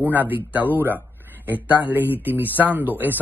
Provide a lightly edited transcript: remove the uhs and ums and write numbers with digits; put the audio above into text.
Una dictadura. Estás legitimizando esa.